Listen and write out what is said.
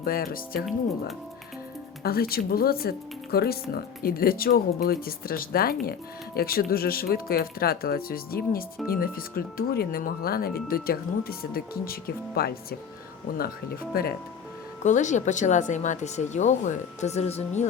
Розтягнула. Але чи було це корисно і для чого були ті страждання, якщо дуже швидко я втратила цю здібність і на фізкультурі не могла навіть дотягнутися до кінчиків пальців у нахилі вперед? Коли ж я почала займатися йогою, то зрозуміла,